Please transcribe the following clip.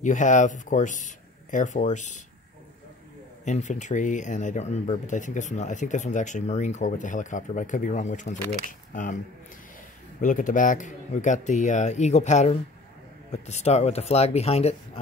You have, of course, Air Force, Infantry, and I don't remember, but I think this one's actually Marine Corps with the helicopter, but I could be wrong which ones are which. We look at the back. We've got the eagle pattern with the star, with the flag behind it.